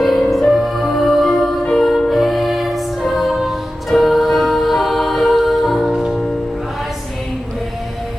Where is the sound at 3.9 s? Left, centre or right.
Centre.